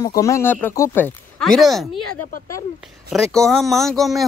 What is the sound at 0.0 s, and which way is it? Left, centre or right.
Speech, centre.